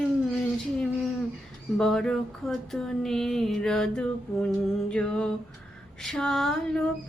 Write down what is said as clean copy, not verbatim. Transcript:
ঝিম বরখত নীরদ পুঞ্জ শাল।